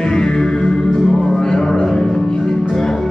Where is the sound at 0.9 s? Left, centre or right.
Centre.